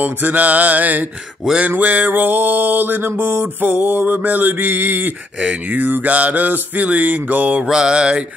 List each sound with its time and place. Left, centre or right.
0.0 s music: right
1.4 s mantra: centre
1.8 s music: right
5.4 s music: right
7.6 s mantra: centre